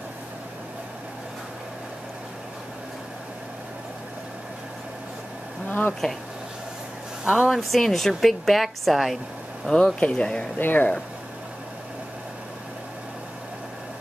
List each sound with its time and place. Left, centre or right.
5.7 s speech: left
7.2 s a woman's voice: centre
9.9 s speech: left
10.6 s speech: left